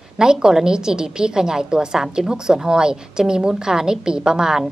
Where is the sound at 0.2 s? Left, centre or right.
Centre.